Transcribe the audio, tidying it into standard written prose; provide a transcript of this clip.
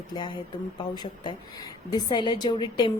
आहेत, तुम्ही पाहू शकताय. दिसायला जेवढी.